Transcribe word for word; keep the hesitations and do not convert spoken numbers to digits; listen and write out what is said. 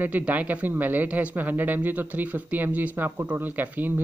Di caffeine malate है इसमें hundred M G, तो three fifty M G इसमें आपको टोटल कैफीन भी।